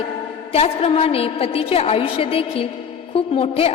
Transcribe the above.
त्याचप्रमाणे पतीचे आयुष्य देखील खूप मोठे.